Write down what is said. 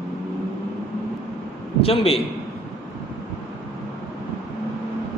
Chumbi.